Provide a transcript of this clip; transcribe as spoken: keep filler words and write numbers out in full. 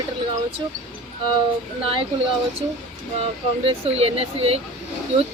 కావచ్చు, ఆ, నాయకులు కావచ్చు, ఆ, కాంగ్రెస్, ఎన్ఎస్యుఐ, యూత్.